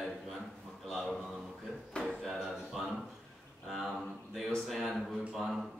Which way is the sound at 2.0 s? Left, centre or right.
Centre.